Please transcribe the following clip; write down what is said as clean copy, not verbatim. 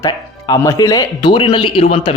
ಆ ಮಹಿಳೆ ದೂರಿನಲ್ಲಿ ಇರುವಂತ.